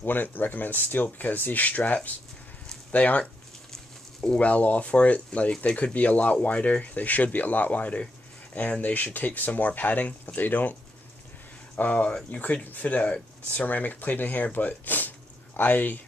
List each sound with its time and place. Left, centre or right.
0.0 s speech: left
3.7 s a sound: centre
4.4 s speech: left